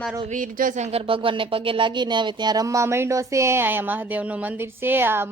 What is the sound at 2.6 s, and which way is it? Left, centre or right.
Speech, right.